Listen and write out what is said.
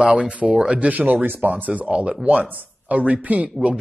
Allowing for additional responses all at once. A repeat will